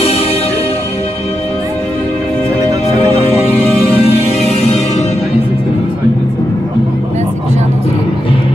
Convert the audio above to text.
(no speech)